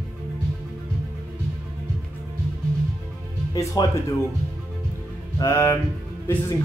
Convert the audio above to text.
It's Hyperdual. This is